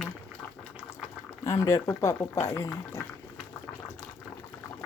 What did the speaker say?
น้ำเดือดปุ๊บปะปุ๊บปะอยู่นี่จ้ะ